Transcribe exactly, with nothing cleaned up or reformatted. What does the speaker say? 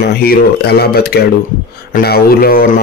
Hero ఎలా బతికాడు and ఆ ఊర్లో ఉన్న.